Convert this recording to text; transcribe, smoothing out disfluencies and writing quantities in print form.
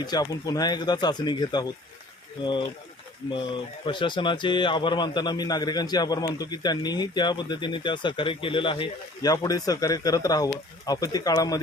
आपण पुन्हा एकदा चाचणी घेत आहोत. प्रशासनाचे आभार मानताना मी नागरिकांचे आभार मानतो की त्यांनीही त्या पद्धतीने त्या सहकार्य केलेलं आहे. यापुढे सहकार्य करत राहावं आपत्ती काळामध्ये.